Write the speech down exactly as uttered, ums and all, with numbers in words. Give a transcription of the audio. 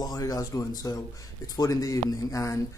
How are you guys doing? So it's four in the evening and.